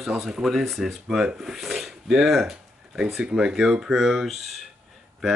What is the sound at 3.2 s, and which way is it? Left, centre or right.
Speech, right.